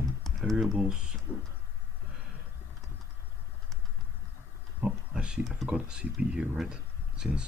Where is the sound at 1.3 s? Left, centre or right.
Right.